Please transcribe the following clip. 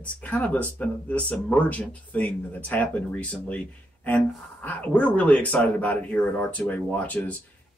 It's kind of been this emergent thing that's happened recently, and we're really excited about it here at R2A Watches.